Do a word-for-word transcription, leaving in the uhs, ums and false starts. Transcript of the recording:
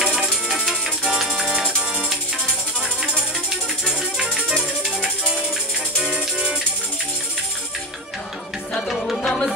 Саду нам.